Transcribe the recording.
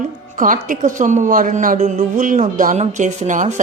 కార్తీక సోమవారం నాడు నువ్వులను దానం చేసిన.